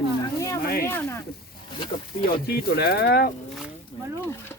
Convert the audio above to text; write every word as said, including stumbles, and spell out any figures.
แง่วแง่วน่ะ เดี๋ยวกับเปรี้ยวที่ตัวแล้ว มาลุง